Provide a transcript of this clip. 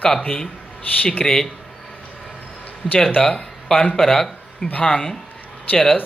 काफी, सिगरेट, जर्दा, पान पराग, भांग, चरस।